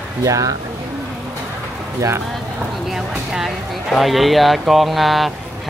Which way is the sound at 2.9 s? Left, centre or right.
Centre.